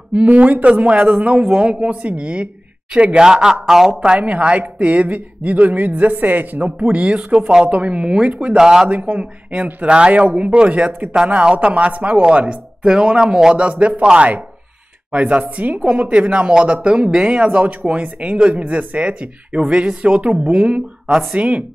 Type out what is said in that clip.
Muitas moedas não vão conseguir chegar a all-time high que teve de 2017. Então, por isso que eu falo, tome muito cuidado em entrar em algum projeto que está na alta máxima agora. Estão na moda as DeFi. Mas assim como teve na moda também as altcoins em 2017, eu vejo esse outro boom assim.